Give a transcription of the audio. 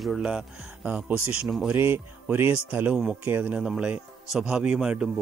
പൊസിഷനും ഒരേ സ്ഥലവുമൊക്കെ അതിന് നമ്മളെ സ്വാഭാവികമായിട്ടും.